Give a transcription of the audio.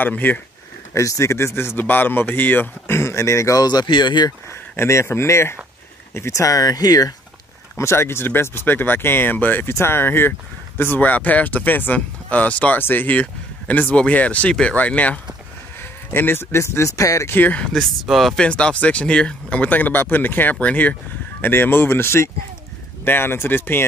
Bottom here, as you see, this is the bottom of a hill, and then it goes up hill here, and then from there, if you turn here, I'm gonna try to get you the best perspective I can, but if you turn here, this is where our pasture fencing starts at here, and this is where we had the sheep at right now. And this paddock here, this fenced off section here, and we're thinking about putting the camper in here and then moving the sheep down into this pen.